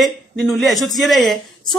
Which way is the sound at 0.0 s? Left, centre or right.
Centre.